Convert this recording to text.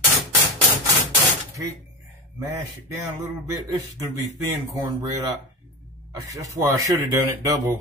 Mash it down a little bit. This is going to be thin cornbread. That's why I should have done it double.